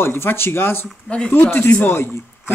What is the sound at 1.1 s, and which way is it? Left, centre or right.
Speech, centre.